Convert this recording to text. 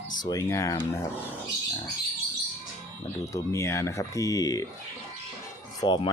สวยงามนะครับ มาดูตัวเมียนะครับที่ ฟอร์มไว้